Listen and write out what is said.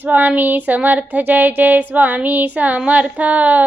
Swami Samarth Jai Jai Swami Samarth.